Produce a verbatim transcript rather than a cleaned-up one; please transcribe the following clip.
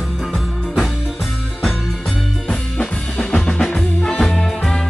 (no speech)